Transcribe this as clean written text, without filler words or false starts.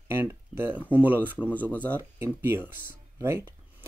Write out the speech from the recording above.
And the homologous chromosomes are in pairs, right?